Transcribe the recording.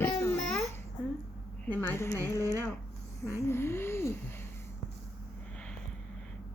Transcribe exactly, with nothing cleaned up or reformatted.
ในหมาตรงไหนเลยแล้วหมาอยู่นี่